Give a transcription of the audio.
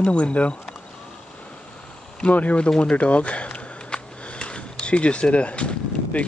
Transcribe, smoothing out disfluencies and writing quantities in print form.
In the window. I'm out here with the Wonderdog. She just did a big